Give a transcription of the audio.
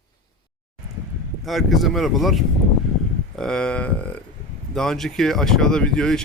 Herkese merhabalar. Daha önceki aşağıda videoyu